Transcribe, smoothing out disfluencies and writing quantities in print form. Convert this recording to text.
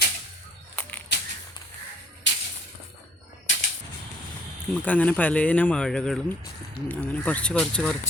നമുക്കങ്ങനെ പലയിനം വാഴകളും അങ്ങനെ കുറച്ച് കുറച്ച് കുറച്ച്.